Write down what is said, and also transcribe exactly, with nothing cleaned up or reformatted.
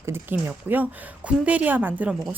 그 느낌이었고요. 군대리아 만들어 먹었어요.